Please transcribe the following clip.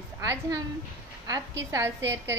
आज हम आपके साथ शेयर करें।